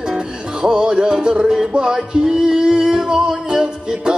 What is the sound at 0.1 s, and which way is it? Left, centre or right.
Music, centre.